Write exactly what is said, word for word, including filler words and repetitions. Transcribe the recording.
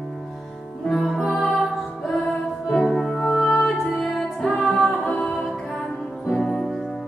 Noch bevor der Tag anbricht.